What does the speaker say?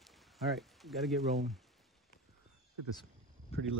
All right, gotta get rolling. Look at this pretty little.